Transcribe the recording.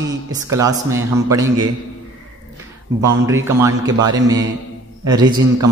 इस क्लास में हम पढ़ेंगे बाउंड्री कमांड के बारे में, रीजन।